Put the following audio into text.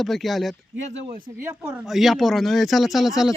पैकी आल्यात. या जवळ सगळे, या पोरांना. या पोरांनो, ए, चला चला चला.